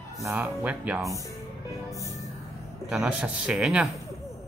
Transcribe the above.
Đó, quét dọn cho nó sạch sẽ nha.